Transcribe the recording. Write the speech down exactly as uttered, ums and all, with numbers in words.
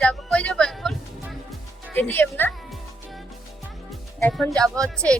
যাবো, কই যাবো এখন? এটিএম না? এখন যাবো হচ্ছে।